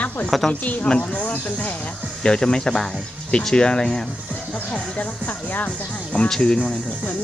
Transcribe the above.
เขาต้อง จี้ มัน เพราะว่าเป็นแผล เดี๋ยวจะไม่สบาย ติดเชื้ออะไรเงี้ย แล้วแผลมันจะรักษายากมันจะหาย มันชื้นว่างั้นเถอะ เหมือน